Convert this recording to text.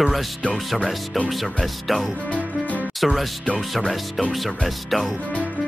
Seresto, Seresto, Seresto. Seresto, Seresto, Seresto.